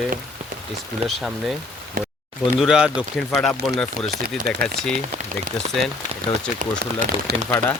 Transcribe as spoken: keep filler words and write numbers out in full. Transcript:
স্কুলের সামনে। বন্ধুরা, দক্ষিণ পাড়া বন্যার পরিস্থিতি দেখাচ্ছি, দেখতেছেন এটা হচ্ছে কৌশল্যা দক্ষিণ পাড়া।